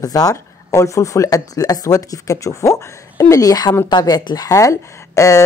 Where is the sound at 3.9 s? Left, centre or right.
Left.